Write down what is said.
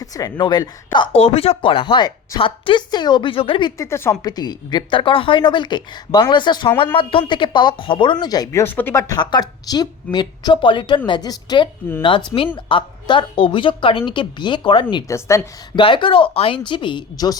রেখেছিলেন নোবেল। তা অভিযোগ করা হয়। ছাত্রীর সেই অভিযোগের ভিত্তিতে সম্প্রতি গ্রেপ্তার করা হয় নোবেলকে। বাংলাদেশের সংবাদ মাধ্যম থেকে পাওয়া খবর অনুযায়ী বৃহস্পতিবার ঢাকার chief metropolitan magistrate Nazmin Akter অভিযোগকারিনীকে বিয়ে করার নির্দেশ দেন। গায়কের ও আইনজীবী।